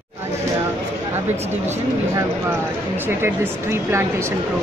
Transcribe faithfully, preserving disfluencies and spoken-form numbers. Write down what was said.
As uh, Abids division, we have uh, initiated this tree plantation program.